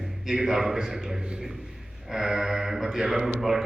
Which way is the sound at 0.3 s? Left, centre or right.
Centre.